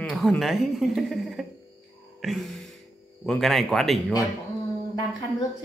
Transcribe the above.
Ngon đấy. Uống cái này quá đỉnh luôn. Em cũng đang khát nước.